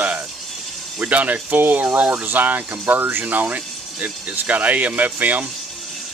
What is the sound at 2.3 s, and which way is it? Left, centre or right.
Speech, right.